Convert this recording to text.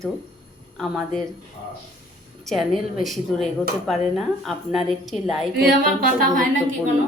আমাদের চ্যানেল বেশি দূর এগোতে পারে না। আপনার একটি লাইক অত্যন্ত গুরুত্বপূর্ণ।